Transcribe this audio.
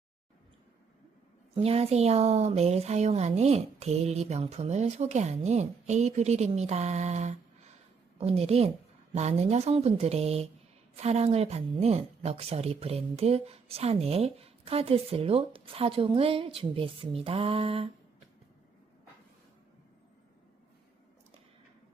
안녕하세요. 매일 사용하는 데일리 명품을 소개하는 에이브릴입니다. 오늘은 많은 여성분들의 사랑을 받는 럭셔리 브랜드 샤넬 카드 슬롯 4종을 준비했습니다.